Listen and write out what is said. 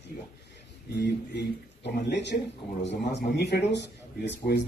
Y toman leche, como los demás mamíferos, y después.